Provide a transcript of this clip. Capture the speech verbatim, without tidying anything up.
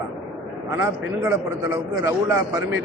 ஆனால் பெண்களை பொறுத்தளவுக்கு ரவுலா பர்மிட்.